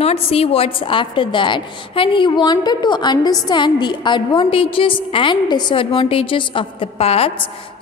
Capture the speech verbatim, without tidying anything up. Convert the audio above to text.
Not see what's after that, and he wanted to understand the advantages and disadvantages of the paths.